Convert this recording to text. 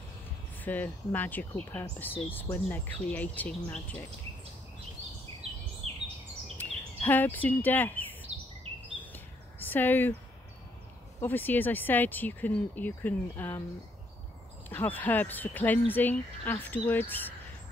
for magical purposes when they're creating magic. Herbs in death. So obviously, as I said, you can have herbs for cleansing afterwards.